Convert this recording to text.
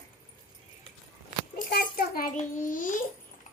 मी करतो गाडी.